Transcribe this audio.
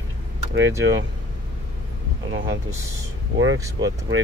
Radio, I don't know how this works, but